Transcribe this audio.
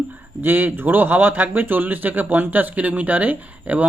যে ঝোড়ো হাওয়া থাকবে 40 থেকে 50 কিলোমিটারে এবং।